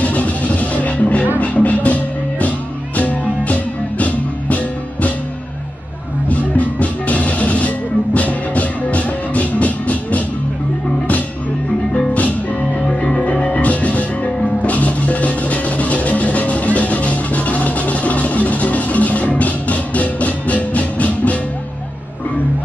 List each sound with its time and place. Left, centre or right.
0.0 s music: left
6.2 s music: left
12.1 s music: left